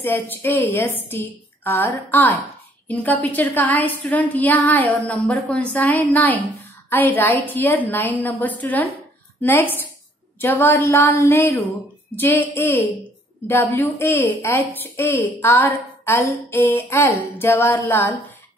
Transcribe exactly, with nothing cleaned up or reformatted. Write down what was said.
H A S T R I. इनका picture कहाँ है student? यहाँ है और number कौन सा है? Nine. I write here nine number student. Next Jawaharlal Nehru, J A W A H A R L A L, Jawaharlal.